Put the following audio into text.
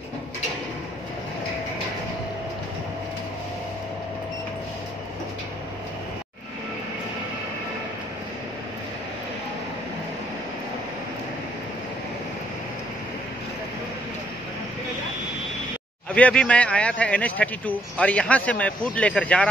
अभी अभी मैं आया था NH 32 और यहाँ से मैं फूड लेकर जा रहा।